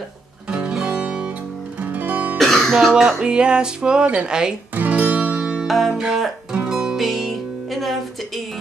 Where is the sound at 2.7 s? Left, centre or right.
Centre.